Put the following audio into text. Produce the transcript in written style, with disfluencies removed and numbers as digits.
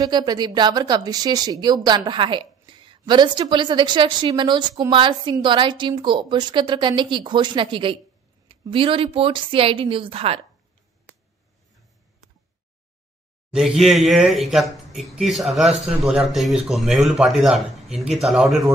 प्रदीप डावर का विशेष योगदान रहा है। वरिष्ठ पुलिस अधीक्षक श्री मनोज कुमार सिंह द्वारा टीम को पुरस्कृत करने की घोषणा की गई। Bureau report, CID news Dhar. देखिए, ये 21 अगस्त 2023 को मेहुल पाटीदार इनकी तलावड़ी रोड।